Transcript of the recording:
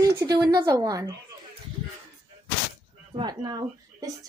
Need to do another one. Right now, this